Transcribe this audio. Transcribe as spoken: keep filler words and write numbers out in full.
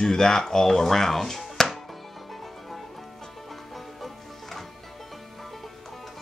Do that all around.